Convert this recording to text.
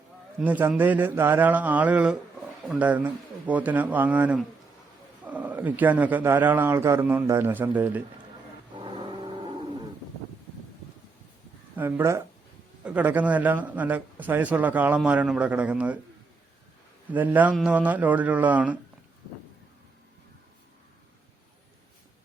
ഇന്ന് ചന്തയിൽ ധാരാളം ആളുകൾ ഉണ്ടായിരുന്നു. പോത്തിനെ വാങ്ങാനും വിൽക്കാനുമൊക്കെ ധാരാളം ആൾക്കാരൊന്നും ഉണ്ടായിരുന്നു ചന്തയിൽ. ഇവിടെ കിടക്കുന്നതെല്ലാം നല്ല സൈസുള്ള കാളന്മാരാണ് ഇവിടെ കിടക്കുന്നത്. ഇതെല്ലാം ഇന്ന് വന്ന ലോഡിലുള്ളതാണ്.